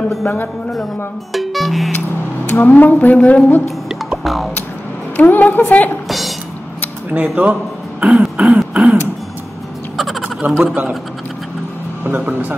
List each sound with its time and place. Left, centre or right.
1.3 s speech: centre
2.5 s a woman's voice: left
3.9 s music: centre
5.1 s a woman's voice: left
6.0 s a sound: centre
7.1 s speech: right
8.0 s throat clearing: centre
9.9 s bleat: centre
10.6 s speech: right
12.0 s speech: right